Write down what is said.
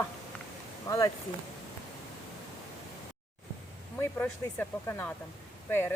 Молодці. Ми пройшлися по канатам перед.